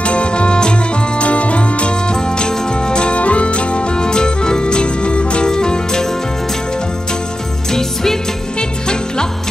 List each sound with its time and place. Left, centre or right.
0.0 s music: left
1.2 s music: left
2.1 s music: left
3.2 s music: left
5.5 s music: left
7.7 s music: centre
8.5 s music: left